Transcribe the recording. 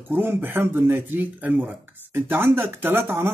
كروم بحمض النيتريك المركز. انت عندك ثلاث عناصر.